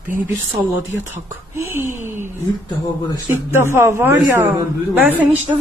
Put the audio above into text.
Beni bir salladı yatak. İlk defa bu kadar İlk defa var ya. Ben duydum ama seni işte.